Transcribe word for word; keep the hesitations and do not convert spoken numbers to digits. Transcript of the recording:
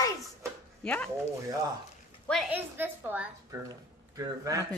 Yeah. Oh yeah. What is this for? Pair, pair of Vans.